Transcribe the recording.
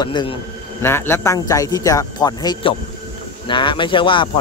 วนหนึ่งนะและตั้งใจที่จะผ่อนให้จบ นะไม่ใช่ว่าผ่อน